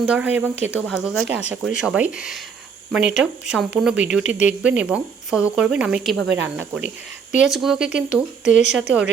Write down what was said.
হয় এবং খেতেও ভালো লাগে। আশা করি সবাই মানে এটা সম্পূর্ণ ভিডিওটি দেখবেন এবং ফলো করবেন আমি কিভাবে রান্না করি। পেঁয়াজগুলোকে কিন্তু তেলের সাথে।